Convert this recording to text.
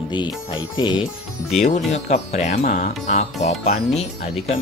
అయితే దేవుని యొక్క ప్రేమ ఆ కోపాన్ని.